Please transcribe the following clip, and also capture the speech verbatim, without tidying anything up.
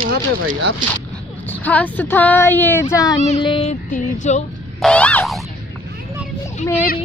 वहाँ पे भाई आप खास था ये जान लेती जो मेरी।